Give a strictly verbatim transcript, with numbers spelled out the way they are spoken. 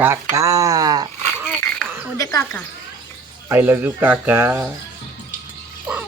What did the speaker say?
काका. उद्या काका. I love you काका.